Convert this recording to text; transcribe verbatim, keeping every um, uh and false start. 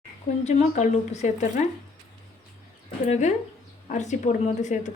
கொஞ்சமாக கல் உப்பு சேர்த்துட்றேன். பிறகு அரிசி போடும்போது சேர்த்து.